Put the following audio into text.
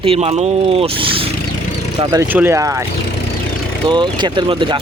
মানুষ তাড়াতাড়ি চলে আয়। তো ক্ষেতের মধ্যে ঘাস।